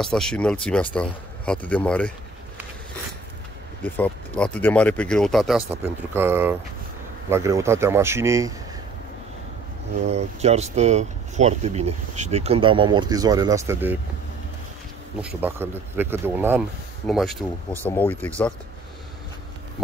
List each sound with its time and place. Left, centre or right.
0.0 s speech: centre
3.8 s a man's voice: centre
10.0 s speech: right
15.2 s speech: centre